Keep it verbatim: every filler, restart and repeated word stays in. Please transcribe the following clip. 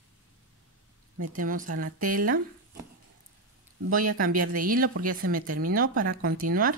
Metemos a la tela. Voy a cambiar de hilo porque ya se me terminó para continuar.